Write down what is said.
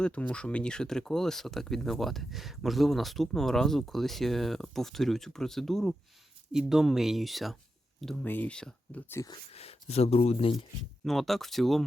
Тому що мені ще три колеса так відмивати. Можливо, наступного разу колись я повторю цю процедуру і домиюся до цих забруднень. Ну а так, в цілому.